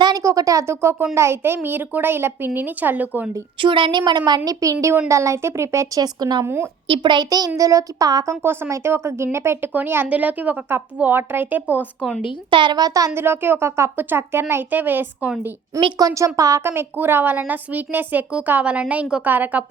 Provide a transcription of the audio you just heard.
దానికి ఒకటి అతుక్కోకుండా అయితే మీరు కూడా ఇలా పిండిని చల్లుకోండి. చూడండి, మనం అన్ని పిండి ఉండలను అయితే ప్రిపేర్ చేసుకున్నాము. ఇప్పుడైతే ఇందులోకి పాకం కోసం అయితే ఒక గిన్నె పెట్టుకొని అందులోకి ఒక కప్పు వాటర్ అయితే పోసుకోండి. తర్వాత అందులోకి ఒక కప్పు చక్కెరను అయితే వేసుకోండి. మీకు కొంచెం పాకం ఎక్కువ రావాలన్నా, స్వీట్నెస్ ఎక్కువ కావాలన్నా ఇంకొక అరకప్పు.